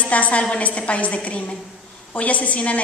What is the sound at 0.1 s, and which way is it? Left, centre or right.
A woman's voice, left.